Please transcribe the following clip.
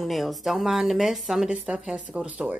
Nails. Don't mind the mess. Some of this stuff has to go to storage.